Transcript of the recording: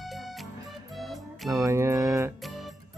Namanya.